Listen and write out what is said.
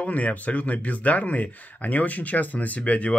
Абсолютно бездарные, они очень часто на себя одевают.